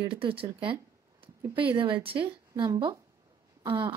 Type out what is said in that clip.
எடுத்து வச்சுருக்கேன். இப்போ இதை வச்சு நம்ம